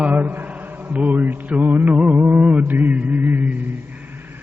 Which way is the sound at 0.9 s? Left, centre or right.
Right.